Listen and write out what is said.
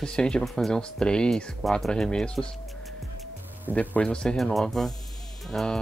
Suficiente para fazer uns 3, 4 arremessos e depois você renova.